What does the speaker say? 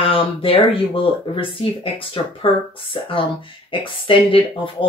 There you will receive extra perks, extended of all.